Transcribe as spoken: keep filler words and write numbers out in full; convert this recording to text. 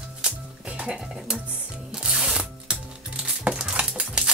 Okay, let's see.